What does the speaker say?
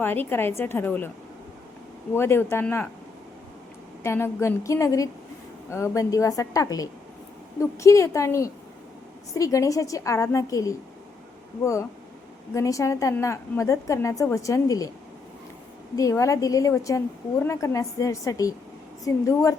स्वारी करायचं ठरवलं व देवतांना त्यानं गणकी नगरीत बंदिवासात टाकले. दुःखी देवतांनी श्री गणेशाची आराधना केली व गणेशाने त्यांना मदत करण्याचं वचन दिले. देवाला दिलेले वचन पूर्ण करण्यासाठी सिंधूवर.